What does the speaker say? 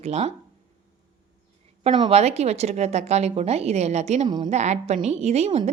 இப்போ நம்ம வதக்கி வச்சுருக்கிற தக்காளி கூட இதை எல்லாத்தையும் நம்ம வந்து ஆட் பண்ணி இதையும் வந்து